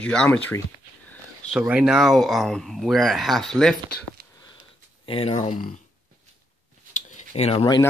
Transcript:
Geometry. So right now we're at half lift, and right now.